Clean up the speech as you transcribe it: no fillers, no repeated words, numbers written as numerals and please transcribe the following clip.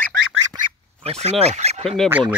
That's enough. Quit nibbling.